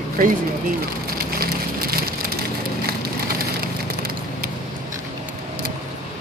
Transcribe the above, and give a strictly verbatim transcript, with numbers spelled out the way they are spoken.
Crazy on these.